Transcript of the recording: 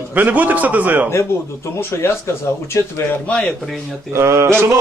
Ви не будете писати заяву? Не буду, тому що я сказав, у четвер має прийняти. Шановні.